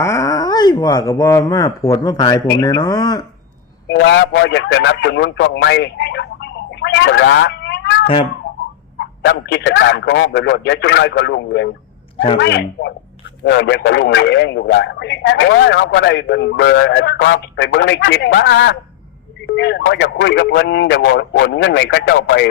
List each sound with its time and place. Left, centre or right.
0.0 s speech: centre
3.8 s a man's voice: left
8.0 s speech: left
9.0 s speech: left
12.1 s speech: left
12.4 s a man's voice: left